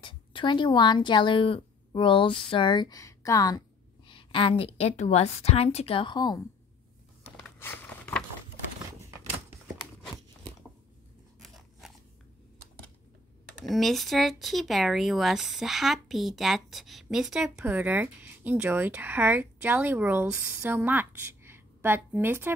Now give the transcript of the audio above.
21 jelly rolls are gone, and it was time to go home. Mr. Teaberry was happy that Mr. Potter enjoyed her jelly rolls so much, but Mr.